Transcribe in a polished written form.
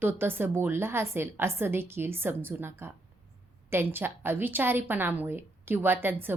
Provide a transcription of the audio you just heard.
तो तसं बोलला असेल असं देखील समजू नका. त्यांच्या अविचारीपणामुळे किंवा त्यांचं.